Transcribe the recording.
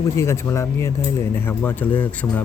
วิธีการชำระเบี้ยได้เลยนะครับ ว่าจะเลือกชำระ